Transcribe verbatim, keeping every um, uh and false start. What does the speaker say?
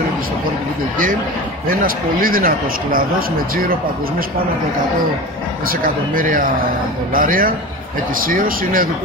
Στο χώρο του video game. Ένας πολύ δυνατός κλάδος με τζίρο παγκοσμίως πάνω από εκατό δισεκατομμύρια δολάρια ετησίως. Είναι.